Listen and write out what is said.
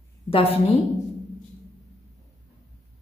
Daphne.